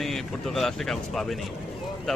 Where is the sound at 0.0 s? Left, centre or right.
Centre.